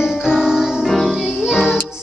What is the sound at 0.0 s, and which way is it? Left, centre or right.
Music, centre.